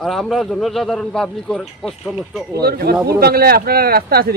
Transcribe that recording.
আর আমরা জনসাধারণ পাবলিকর কষ্ট মষ্ট হয়। পুল ভাঙলে আপনার রাস্তা আছে?